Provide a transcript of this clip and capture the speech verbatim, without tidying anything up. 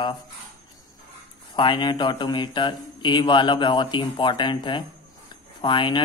Finite automata, ये वाला बहुत ही इम्पोर्टेंट है। फाइनाइट।